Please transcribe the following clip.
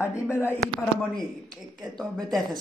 Ανήμερα η παραμονή και το μετέθεσα.